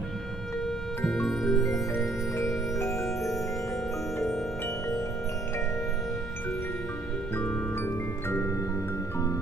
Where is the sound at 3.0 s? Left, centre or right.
Centre.